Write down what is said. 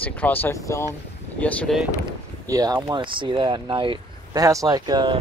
Cross I filmed yesterday. Yeah, I want to see that at night. That has like a